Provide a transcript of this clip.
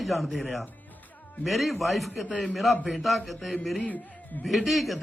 جان دے رہیا۔ میری وائف کتے، میرا بیٹا کتے، میری بیٹی کتے۔